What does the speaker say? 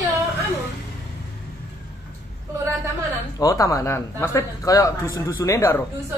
Ya anu. Kelurahan Tamanan. Oh, Tamanan. Maksudnya kayak dusun-dusunnya ndak roh? Dusun.